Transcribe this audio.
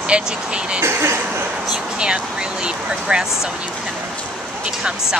Educated, you can't really progress so you can become self.